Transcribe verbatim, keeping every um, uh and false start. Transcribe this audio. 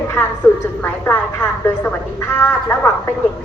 ทางสู่จุดหมายปลายทางโดยสวัสดิภาพและหวังเป็นอย่าง